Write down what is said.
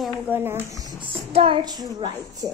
I'm gonna start writing.